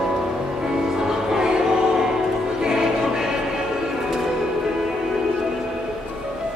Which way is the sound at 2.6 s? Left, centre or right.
Centre.